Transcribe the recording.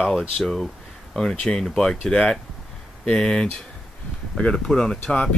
So I'm going to chain the bike to that, and I got to put on the top.